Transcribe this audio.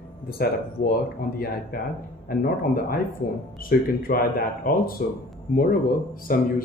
The setup worked on the iPad and not on the iPhone, so you can try that also. Moreover, some users